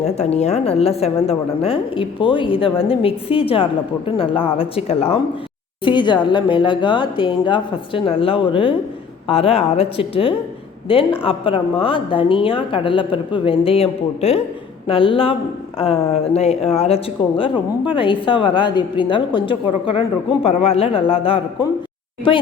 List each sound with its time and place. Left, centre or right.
0.0 s a woman's voice: left